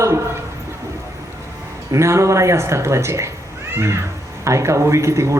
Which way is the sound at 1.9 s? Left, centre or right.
Right.